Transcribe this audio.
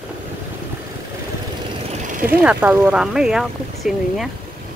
Jadi nggak terlalu rame ya aku kesininya.